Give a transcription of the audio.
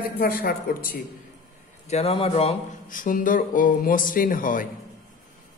একবার শার্প করছি যেন আমার রং সুন্দর ও মসৃণ হয়।